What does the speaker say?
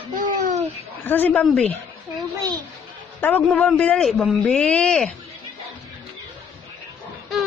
Asa si Bambi? Bambi. Tawag mo Bambi dali. Bambi!